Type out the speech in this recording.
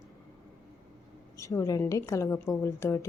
చూడండి, కలగ పువ్వులతోటి.